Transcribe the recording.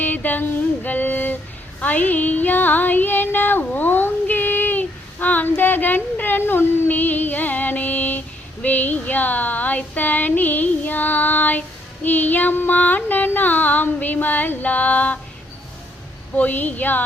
வேதங்கள் ஐயா என ஓங்கி ஆழ்ந்தகன்ற நுண்ணியனே வெய்யாய் தனியாய் இயமான நாம் விமலா பொய்யாய்.